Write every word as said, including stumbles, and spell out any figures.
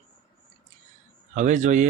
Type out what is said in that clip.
હવે જોઈએ.